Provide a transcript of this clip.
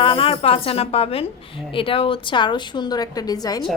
আনার 5 আনা পাবেন। এটাও হচ্ছে আরো সুন্দর একটা ডিজাইন।